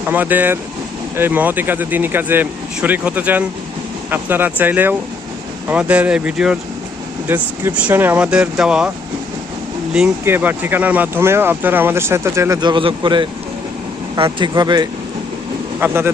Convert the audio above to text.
আমাদের এই মহতি কাজে, দিনী কাজে শরিক হতে চান, আপনারা চাইলেও আমাদের এই ভিডিওর ডেসক্রিপশনে আমাদের দেওয়া লিঙ্কে বা ঠিকানার মাধ্যমেও আপনারা আমাদের সাথে চাইলে যোগাযোগ করে আর্থিকভাবে আপনাদের।